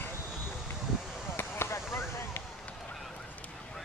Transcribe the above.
Quarterback rotate.